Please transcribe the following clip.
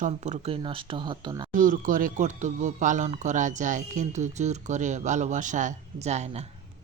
সম্পর্কই নষ্ট হতো না। জোর করে কর্তব্য পালন করা যায়, কিন্তু জোর করে ভালোবাসা যায় না।